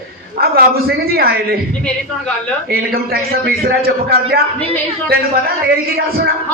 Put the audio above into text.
آ بابو سنگھ جی آئے نیں۔ نہیں، میری سن گل۔ Income tax officer آ، چپ کر جا۔ نہیں، میری سن۔ تینوں پتا، تیری کی گل سناں؟